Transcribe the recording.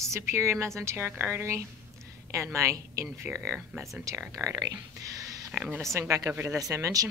Superior mesenteric artery and my inferior mesenteric artery. All right, I'm going to swing back over to this image.